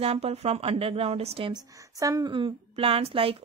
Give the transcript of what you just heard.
Example, from underground stems. Some plants like